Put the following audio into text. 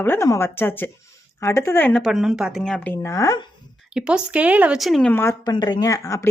நம்ம வச்சாச்சு. அடுத்ததாக என்ன பண்ணணும்னு பார்த்தீங்க அப்படின்னா, இப்போது ஸ்கேலை வச்சு நீங்கள் மார்க் பண்ணுறீங்க. அப்படி.